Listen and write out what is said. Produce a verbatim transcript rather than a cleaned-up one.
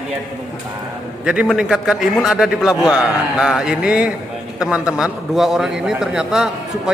Lihat penumpang. Jadi meningkatkan imun ada di pelabuhan. Nah, ini teman-teman, dua orang ini ternyata supaya